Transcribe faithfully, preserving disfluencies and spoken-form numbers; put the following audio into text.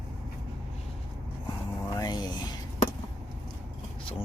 โอ้ย สง